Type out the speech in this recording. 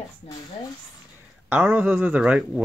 Gets nervous. I don't know if those are the right